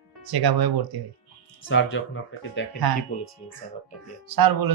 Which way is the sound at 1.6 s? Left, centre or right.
Left.